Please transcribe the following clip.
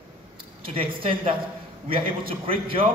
To the extent that we are able to create jobs.